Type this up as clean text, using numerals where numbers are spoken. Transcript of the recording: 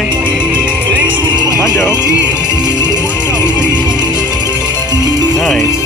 Hondo. Nice.